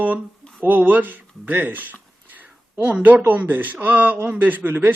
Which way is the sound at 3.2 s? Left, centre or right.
Right.